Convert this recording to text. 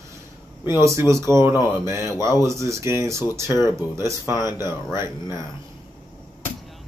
We gonna see what's going on, man. Why was this game so terrible? Let's find out right now.